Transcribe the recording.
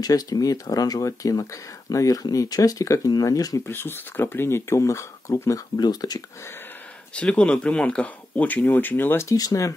Часть имеет оранжевый оттенок. На верхней части, как и на нижней, присутствует вкрапление темных крупных блесточек. Силиконовая приманка очень и очень эластичная.